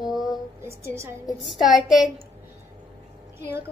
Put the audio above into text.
Let's do this. It started. Can you look?